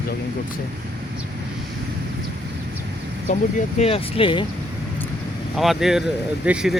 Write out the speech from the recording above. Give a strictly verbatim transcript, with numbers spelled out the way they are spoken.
Jogging করছে। কম্বোডিয়াতে আসলে আমাদের দেশি।